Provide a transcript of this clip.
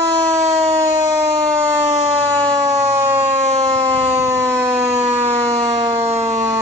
(no speech)